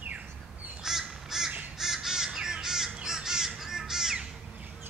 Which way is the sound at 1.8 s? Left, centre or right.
Centre.